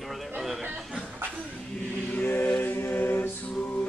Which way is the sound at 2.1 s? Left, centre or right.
Left.